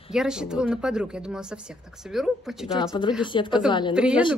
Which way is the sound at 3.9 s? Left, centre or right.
Centre.